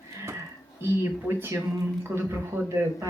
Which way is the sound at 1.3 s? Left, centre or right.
Right.